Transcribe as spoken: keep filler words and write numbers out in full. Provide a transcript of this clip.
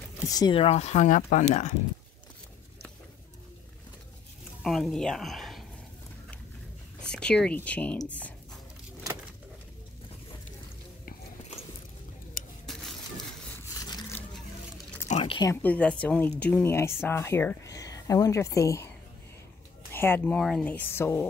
You see, they're all hung up on the on the uh, security chains. Oh, I can't believe that's the only Dooney I saw here. I wonder if they had more and they sold.